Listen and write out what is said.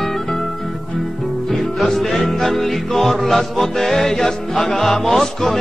Mientras tengan licor las botellas, hagamos con